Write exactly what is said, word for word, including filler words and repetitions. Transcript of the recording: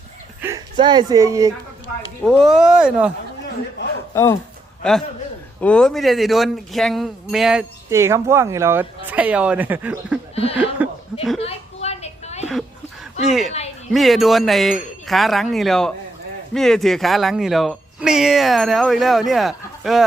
ใส่เสียอีก โอ้ยเนาะ เอาอะโอ้ยไม่ได้สิโดนแข่งเมียเจคำพ่วงนี่เราใส่เอาเนี่ย เด็กน้อยกวนเด็กน้อย มีมีโดนในขาหลังนี่แล้ว มีถือขาหลังนี่แล้วเนี่ยเอาอีกแล้วเนี่ยเออ